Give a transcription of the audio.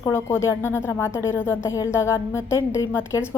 ಹೋದೆ ಅಣ್ಣನ ಹತ್ರ ಮಾತಾಡಿರೋದು ಅಂತ ಹೇಳಿದಾಗ, ಮತ್ತೇನು ರೀ ಮತ್ತೆ ಕೇಳಿಸ್ಕೊ.